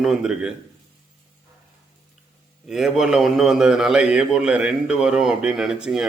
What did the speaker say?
வந்திருக்கு. ஏ போர்டில் 1 வந்ததுனால ஏ போர்டில் 2 வரும் அப்படின்னு நினச்சிங்க.